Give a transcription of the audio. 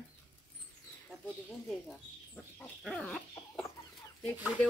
Acabou de vender já. Tem que vender.